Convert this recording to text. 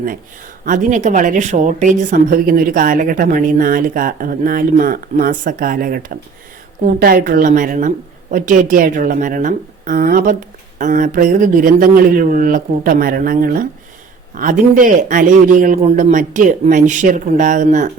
അതിനൊക്കെ വളരെ ഷോർട്ടേജ് സംഭവിക്കുന്ന ഒരു കാലഘട്ടമാണ് ഈ 4 മാസ കാലഘട്ടം. കൂട്ടായിട്ടുള്ള മരണം, ഒറ്റയൊറ്റയായിട്ടുള്ള മരണം, പ്രകൃതി ദുരന്തങ്ങളിലുള്ള കൂട്ടമരണങ്ങൾ, അതിൻ്റെ അലയൊലികൾ കൊണ്ട് മറ്റ് മനുഷ്യർക്കുണ്ടാകുന്ന.